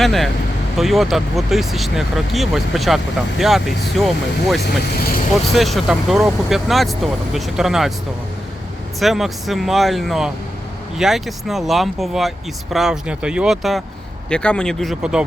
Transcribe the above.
Мене Toyota 2000-х років, ось спочатку там 5, 7, 8, от все, що там до року 15-го, там до 14-го, це максимально якісна, лампова і справжня Toyota, яка мені дуже подобається.